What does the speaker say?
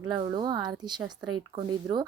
ಅವಳು ಆರತಿ ಶಾಸ್ತ್ರ ಇಟ್ಕೊಂಡಿದ್ರು.